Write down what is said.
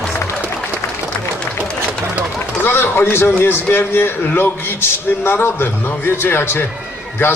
Poza tym oni są niezmiernie logicznym narodem. No wiecie, jak się